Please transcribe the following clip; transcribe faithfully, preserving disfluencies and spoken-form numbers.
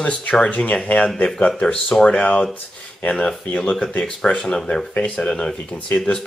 Is charging ahead. They've got their sword out, and if you look at the expression of their face, I don't know if you can see it, this